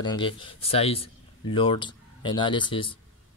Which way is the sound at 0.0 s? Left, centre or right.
Centre.